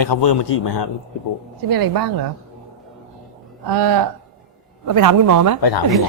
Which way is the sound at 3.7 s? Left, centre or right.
Right.